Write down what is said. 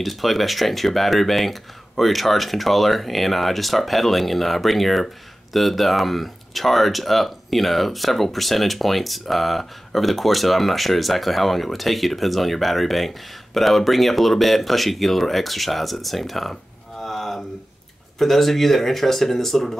You just plug that straight into your battery bank or your charge controller and just start pedaling and bring the charge up, you know, several percentage points over the course of, I'm not sure exactly how long it would take you, depends on your battery bank, but I would bring you up a little bit, plus you could get a little exercise at the same time. For those of you that are interested in this little